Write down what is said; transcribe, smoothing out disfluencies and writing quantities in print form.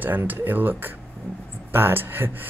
And it'll look bad.